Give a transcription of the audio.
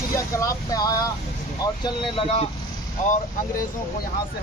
क्रियाकलाप में आया और चलने लगा और अंग्रेज़ों को यहाँ से।